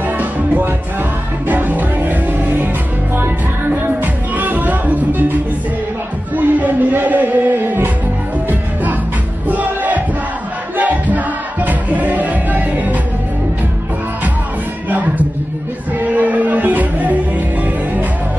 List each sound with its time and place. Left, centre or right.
1.5 s music: right
3.7 s music: right
6.3 s music: right
9.5 s a sound: right
10.8 s music: right
16.0 s music: right